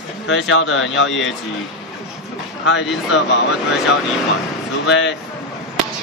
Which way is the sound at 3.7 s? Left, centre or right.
Centre.